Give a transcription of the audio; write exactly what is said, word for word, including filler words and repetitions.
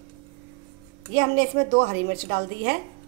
ये हमने इसमें दो हरी मिर्च डाल दी है।